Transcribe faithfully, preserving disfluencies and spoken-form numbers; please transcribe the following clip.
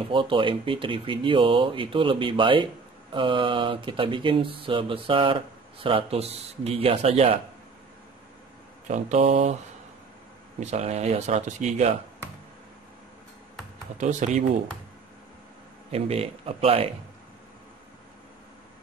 Foto, M P tiga, video itu lebih baik eh, kita bikin sebesar seratus giga saja. Contoh misalnya ya seratus giga atau seribu M B, apply.